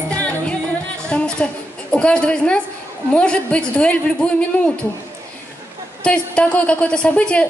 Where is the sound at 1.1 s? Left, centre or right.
Centre.